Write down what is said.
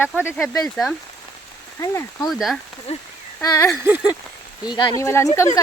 ಹೋದೆ ಹೆಬ್ಬೆಲ್ಸ ಅಲ್ಲ, ಹೌದಾ? ಈಗ ನೀವೆಲ್ಲ ಅನ್ಕಂ.